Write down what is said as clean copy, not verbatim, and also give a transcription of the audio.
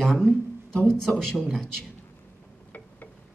To, co osiągacie.